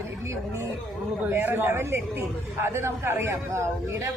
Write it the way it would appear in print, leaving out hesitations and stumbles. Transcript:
ഉണ്ണി വേറെ ലെവലിലെത്തി, അത് നമുക്കറിയാം. ഉണ്ണിയുടെ.